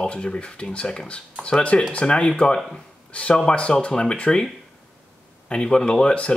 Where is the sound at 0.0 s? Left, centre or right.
Left.